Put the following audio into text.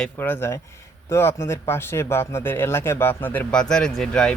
করা যায়। তো আপনাদের পাশে বা আপনাদের এলাকায় বা আপনাদের বাজারে যে ড্রাইভ।